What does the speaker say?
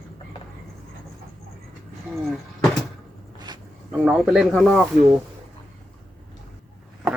น้องๆไปเล่นข้างนอกอยู่